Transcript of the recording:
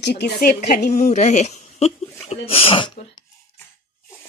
चूंकि सेब खानी मुंह रहे।